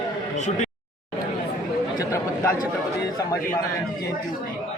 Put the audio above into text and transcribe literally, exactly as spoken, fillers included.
Shooting. Chhatrapati काल छत्रपती संभाजी महाराजांची जयंती होती.